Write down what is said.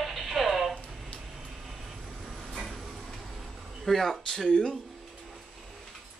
Here we are at 2.